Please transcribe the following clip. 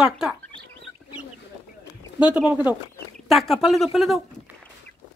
টাকা দাও তো বাবাকে দাও, টাকা পালে দাও, পেলে দাও।